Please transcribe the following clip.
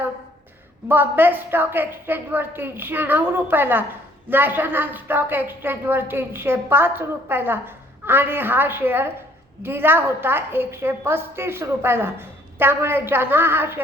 Bombay stock एक्सचेंजवर 309 रुपयाला, national stock एक्सचेंजवर 305 रुपयाला आणि हा शेअर दिला होता 135 रुपयाला. त्यामुळे ज्यांना हा शेअर